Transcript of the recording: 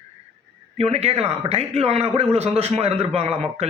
நீ ஒன்று கேட்கலாம், இப்போ டைட்டில் வாங்கினா கூட இவ்வளோ சந்தோஷமாக இருந்திருப்பாங்களா மக்கள்?